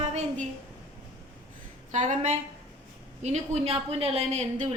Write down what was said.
എന്തി സാറമ്മേ, ഇനി കുഞ്ഞാപ്പൂന്റെ ഇളയനെ എന്ത്?